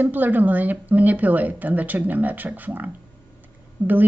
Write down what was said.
Simpler to manipulate than the trigonometric form. Believe